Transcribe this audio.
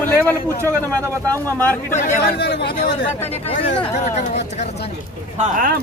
Level पूछोगे तो मैं तो बताऊंगा मार्केट में। हाँ।